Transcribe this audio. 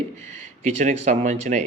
కిచెన్కి సంబంధించిన.